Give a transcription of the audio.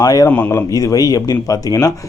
1000 அங்கலம். இது வை எப்படின்னு பார்த்தீங்கன்னா